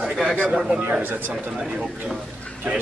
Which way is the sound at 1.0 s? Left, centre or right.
Right.